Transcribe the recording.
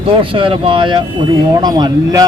സന്തോഷകരമായ ഒരു ഓണമല്ല.